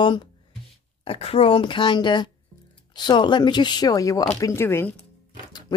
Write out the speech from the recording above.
A chrome kind of. So let me just show you what I've been doing.